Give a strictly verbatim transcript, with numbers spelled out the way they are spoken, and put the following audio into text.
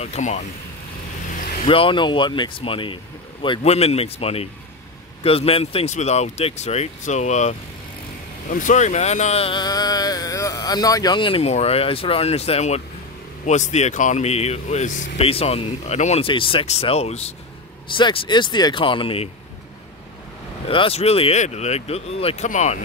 Come on. We all know what makes money. Like, women makes money. Because men thinks with our dicks, right? So, uh, I'm sorry, man. I, I'm not young anymore. I, I sort of understand what what's the economy is based on. I don't want to say sex sells. Sex is the economy. That's really it. Like, like come on.